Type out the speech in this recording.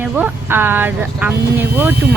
নেব, আর আমি নেব একটু।